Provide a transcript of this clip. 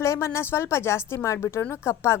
ಫ್ಲೇಮನ್ನು ಸ್ವಲ್ಪ ಜಾಸ್ತಿ ಮಾಡಿಬಿಟ್ರೂ ಕಪ್ಪಾಗಿ.